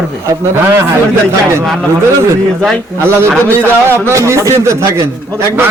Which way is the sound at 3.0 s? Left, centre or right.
Right.